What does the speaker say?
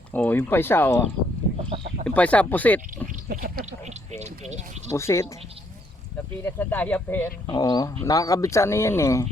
Oh, yung pa isa oh. Yung pa isa pusit. Pusit. Napilat sa diaper. Oo, nakakabit sa ano yan eh.